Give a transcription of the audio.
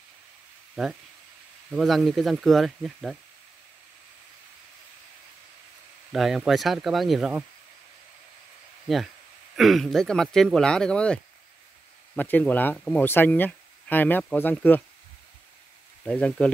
Đấy, nó có răng như cái răng cưa đây nhé. Đấy. Đây em quay sát các bác nhìn rõ không nha. Đấy, cái mặt trên của lá đây các bác ơi. Mặt trên của lá có màu xanh nhé, hai mép có răng cưa. Đấy, răng cưa.